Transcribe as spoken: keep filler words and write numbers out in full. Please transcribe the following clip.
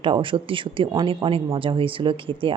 সত্যি সত্যি অনেক অনেক মজা হয়েছিল খেতে।